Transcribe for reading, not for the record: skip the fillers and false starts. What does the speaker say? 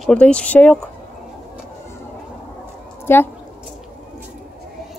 Burada hiçbir şey yok. Gel.